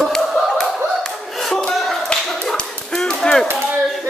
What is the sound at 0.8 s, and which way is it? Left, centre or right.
Clapping, centre.